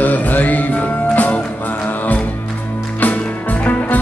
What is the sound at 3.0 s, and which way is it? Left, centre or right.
Music, left.